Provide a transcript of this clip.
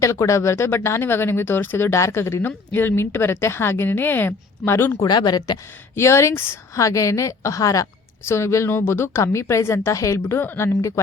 ಕೂಡ ಬರುತ್ತೆ. ಬಟ್ ನಾನಿವಾಗ ನಿಮಗೆ ತೋರಿಸ್ತಿದ್ದು ಡಾರ್ಕ್ ಗ್ರೀನು. ಇದರಲ್ಲಿ ಮಿಂಟ್ ಬರುತ್ತೆ, ಹಾಗೇನೇ ಮರೂನ್ ಕೂಡ ಬರುತ್ತೆ. ಇಯರಿಂಗ್ಸ್ ಹಾಗೇನೆ ಹಾರ. ಸೊ ನೀವು ನೋಡ್ಬೋದು, ಕಮ್ಮಿ ಪ್ರೈಸ್ ಅಂತ ಹೇಳ್ಬಿಟ್ಟು ನಾನು ನಿಮಗೆ.